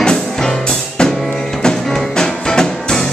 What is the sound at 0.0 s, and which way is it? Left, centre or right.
Music, centre.